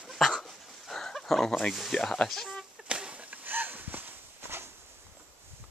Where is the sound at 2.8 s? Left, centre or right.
Right.